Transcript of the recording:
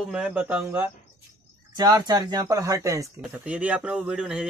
मैं बताऊंगा चार चार एग्जाम्पल हर टेंस के। तो यदि आपने वो वीडियो नहीं